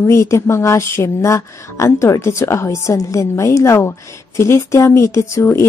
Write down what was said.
Mite hmanga hremna an tawrhte chu a hawisan hlen mai lo. Filistia mite chu.